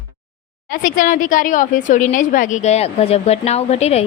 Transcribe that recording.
શિક્ષણ અધિકારીઓ ઓફિસ છોડીને જ ભાગી ગયા. ગજબ ઘટનાઓ ઘટી રહી.